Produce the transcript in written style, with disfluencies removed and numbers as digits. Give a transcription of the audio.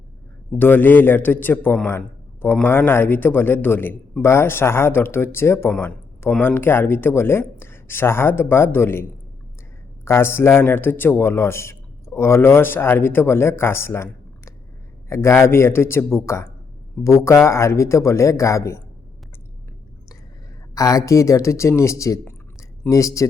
দলিল অর্থ হচ্ছে প্রমাণ। প্রমাণ আরবিতে বলে দলিল বা শাহাদ অর্থ হচ্ছে প্রমাণ। প্রমাণকে আরবিতে বলে শাহাদ বা দলিল। কাসলান অর্থ হচ্ছে অলস। অলস আরবিতে বলে কাসলান। গাবি অর্থ হচ্ছে বোকা। বোকা আরবিতে বলে গাবি। আকিদ অর্থ হচ্ছে নিশ্চিত। নিশ্চিত।